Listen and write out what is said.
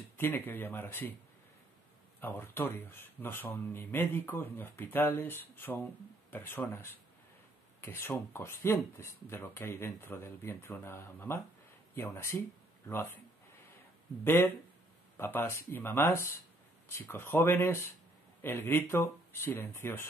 Tiene que llamar así, abortorios. No son ni médicos ni hospitales, son personas que son conscientes de lo que hay dentro del vientre de una mamá y aún así lo hacen. Ver, papás y mamás, chicos jóvenes, el grito silencioso.